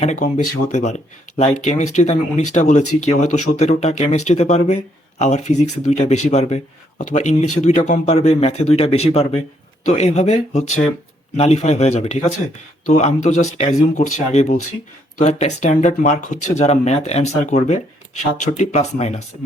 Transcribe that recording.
এখানে কম বেশি হতে পারে। লাইক কেমিস্ট্রিতে আমি 19টা বলেছি, কেউ হয়তো 17টা কেমিস্ট্রিতে পারবে, আবার ফিজিক্সে 2টা বেশি পারবে, অথবা ইংলিশে 2টা কম পারবে, ম্যাথে 2টা বেশি পারবে। তো এভাবে হচ্ছে নালিফাই হয়ে যাবে, ঠিক আছে? তো আমি তো জাস্ট অ্যাজিউম করছি, আগে বলছি। তো একটা স্ট্যান্ডার্ড মার্ক হচ্ছে যারা ম্যাথ অ্যান্সার করবে 67 প্লাস মাইনাস।